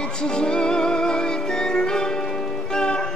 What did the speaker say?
続いてる。